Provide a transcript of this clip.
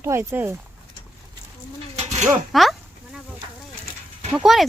ठेवायचं. हा, मग कोण आहे?